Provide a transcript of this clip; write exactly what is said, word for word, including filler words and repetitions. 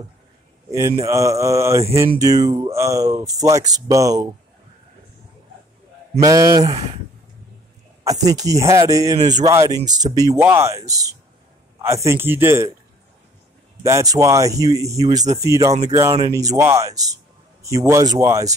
in a, a Hindu uh, flex bow. Man, I think he had it in his writings to be wise. I think he did. That's why he, he was the feet on the ground and he's wise. He was wise.